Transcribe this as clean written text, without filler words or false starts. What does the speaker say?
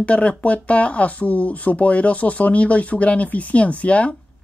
Respuesta a su poderoso sonido y su gran eficiencia.